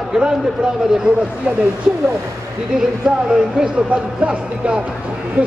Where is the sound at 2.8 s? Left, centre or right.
Centre.